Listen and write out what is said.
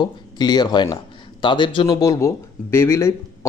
Clear হয় না, তাদের জন্য বলবো বেবি লাইফ।